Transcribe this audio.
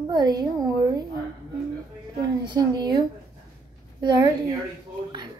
Buddy, don't worry. I'm not doing anything to you. 'Cause I already. He already told you.